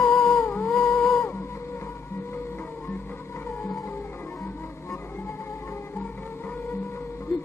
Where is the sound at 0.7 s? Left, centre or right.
Centre.